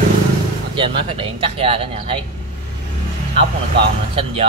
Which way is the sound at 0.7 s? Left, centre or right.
Right.